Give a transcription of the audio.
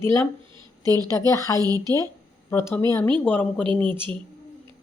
দিলাম। তেলটাকে হাই হিটে প্রথমে আমি গরম করে নিয়েছি।